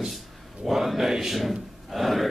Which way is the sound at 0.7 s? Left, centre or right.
Centre.